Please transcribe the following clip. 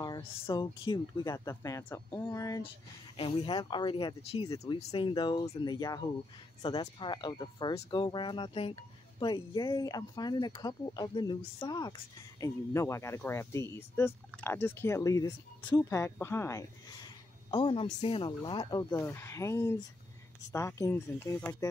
Are so cute. We got the Fanta Orange, and we have already had the Cheez-Its. We've seen those in the Yahoo. So that's part of the first go round, I think. But yay, I'm finding a couple of the new socks. And you know I got to grab these. I just can't leave this 2-pack behind. Oh, and I'm seeing a lot of the Hanes stockings and things like that.